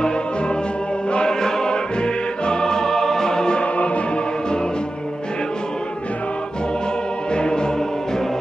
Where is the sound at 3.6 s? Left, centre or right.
Left.